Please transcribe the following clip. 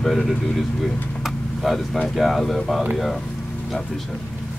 Better to do this with. So I just thank y'all. I love all of y'all. I appreciate it.